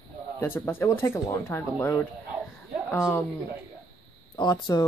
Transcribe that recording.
Desert Bus. It will take a long time to load. Otso.